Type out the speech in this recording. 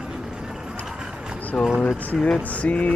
So let's see, let's see.